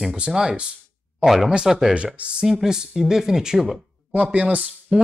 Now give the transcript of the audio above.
Cinco sinais. Olha, uma estratégia simples e definitiva, com apenas um.